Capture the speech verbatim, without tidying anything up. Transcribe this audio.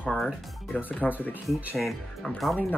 Card. It also comes with a keychain. I'm probably not.